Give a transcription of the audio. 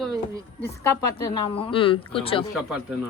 విశాఖపట్నము. కూర్చో. విశాఖపట్నం.